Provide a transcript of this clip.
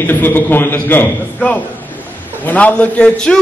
To flip a coin, let's go. Let's go. When I look at you.